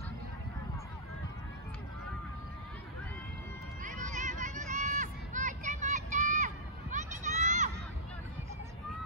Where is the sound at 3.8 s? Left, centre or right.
Right.